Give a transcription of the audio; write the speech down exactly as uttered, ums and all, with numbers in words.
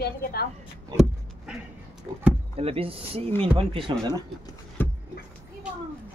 यसलाई बेसी मिन पनि पिस्नु हुँदैन।